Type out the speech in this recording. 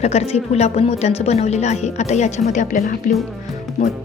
प्रकारचे फुलं आपण मोत्यांचं बनवलेलं आहे. आता याच्यामध्ये आपल्याला हा ब्ल्यू.